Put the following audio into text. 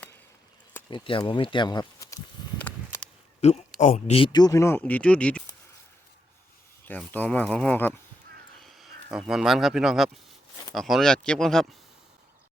มีแต้มบ่มีแต้มครับ อึ๊บ เอ้า ดีดอยู่พี่น้อง ดีดอยู่ ดีดอยู่ แต้มต่อมาของเฮาครับ เอา มันๆ ครับพี่น้องครับ เอา ขออนุญาตเก็บก่อนครับ